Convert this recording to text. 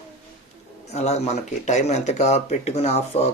అలా మనకి టైం ఎంతగా పెట్టుకుని ఆఫ్.